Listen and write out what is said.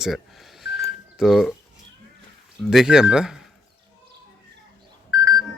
তো দেখি আমরা।